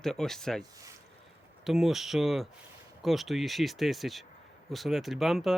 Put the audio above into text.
Ось цей. Тому що коштує 6 тисяч усилитель бампера.